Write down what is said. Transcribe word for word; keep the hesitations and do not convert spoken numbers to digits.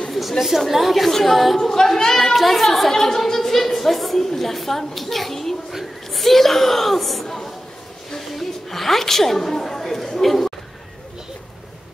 Nous sommes là pour euh, la classe face à Voici la femme qui crie Silence! Action!